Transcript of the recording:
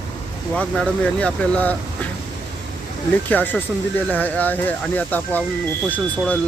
वाघ madam यांनी आपल्याला लेखी आश्वासन दिलेलं आहे आणि आता आपण उपोषण सोडायला.